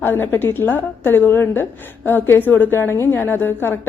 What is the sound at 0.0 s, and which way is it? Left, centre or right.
A woman's voice, left.